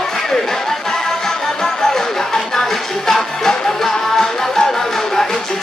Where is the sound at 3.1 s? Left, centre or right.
Centre.